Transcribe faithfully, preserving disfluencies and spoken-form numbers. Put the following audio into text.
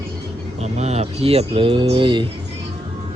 มาม่าเพียบเลย